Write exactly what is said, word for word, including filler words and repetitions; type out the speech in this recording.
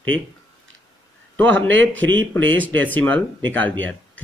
ठीक, तो हमने three place decimal निकाल दिया।